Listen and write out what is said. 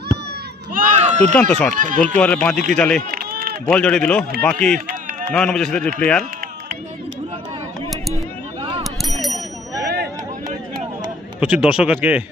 দুর্দান্ত শট, গোলকিপারের বাঁ দিক দিয়ে জালে বল জড়িয়ে দিল বাকি 9 নম্বর জার্সিদের প্লেয়ার। প্রচুর দর্শক আজকে।